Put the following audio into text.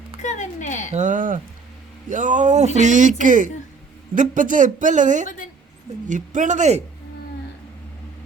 തന്നെ. ആ, ഓ ഫ്രീക്ക്. ഇതിപ്പ ഇപ്പല്ലത്, ഇപ്പണതേ.